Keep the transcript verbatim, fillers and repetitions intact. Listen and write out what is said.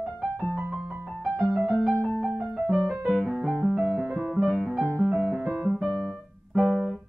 (no speech)